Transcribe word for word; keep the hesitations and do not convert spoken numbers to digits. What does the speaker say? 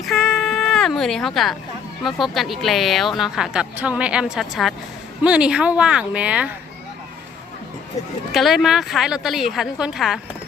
ค่ะ มื้อนี้เขากะมาพบกันอีกแล้วเนาะค่ะ กับช่องแม่แอมชัดๆ มื้อนี้เขาว่างไหม ก็เลยมาขายลอตเตอรี่ค่ะทุกคนค่ะ